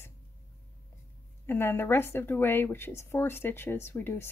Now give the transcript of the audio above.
And then the rest of the way, which is 4 stitches, we do